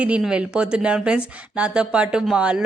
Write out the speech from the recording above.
నేను వెళ్ళిపోతున్నాను ఫ్రెండ్స్. నాతో పాటు మా అల్లుడు.